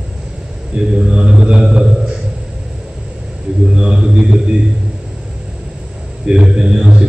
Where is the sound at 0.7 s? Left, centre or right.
Centre.